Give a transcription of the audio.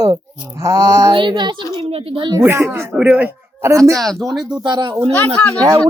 High রে। আরে আচ্ছা, জনি দুতারা উনিও নাকি হ্যাঁ।